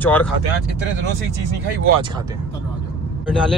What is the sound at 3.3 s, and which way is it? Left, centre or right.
Speech, centre.